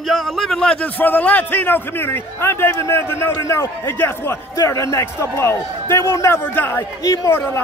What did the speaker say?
Y'all, living legends for the Latino community. I'm David Mims, the Know to Know, and guess what? They're the next to blow. They will never die, immortalized.